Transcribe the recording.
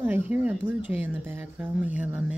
I hear a blue jay in the background. We have a